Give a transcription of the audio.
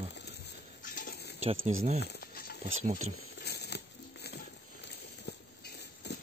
Сейчас не знаю. Посмотрим.